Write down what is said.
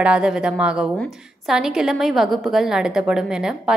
விதமாகவும் சனிக்கிழமை வகுப்புகள் நடத்தப்படும் என.